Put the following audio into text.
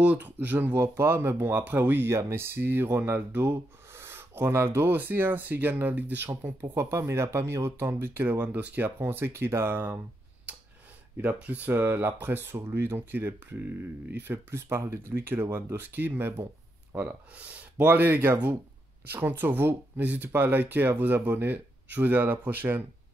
Autre, je ne vois pas. Mais bon, après, oui, il y a Messi, Ronaldo. Ronaldo aussi, hein, s'il gagne la Ligue des Champions, pourquoi pas, mais il n'a pas mis autant de buts que Lewandowski. Après, on sait qu'il a plus la presse sur lui, donc il fait plus parler de lui que Lewandowski, mais bon, voilà. Bon, allez les gars, vous, je compte sur vous. N'hésitez pas à liker, à vous abonner. Je vous dis à la prochaine.